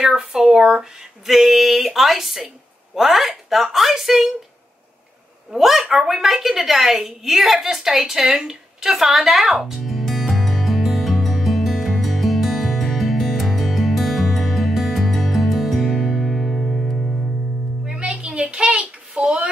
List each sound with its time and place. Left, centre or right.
0.0 s speech: centre
1.3 s a woman's voice: centre
5.5 s a woman's voice: centre
5.9 s a sound: centre
16.6 s music: centre
17.8 s a sound: right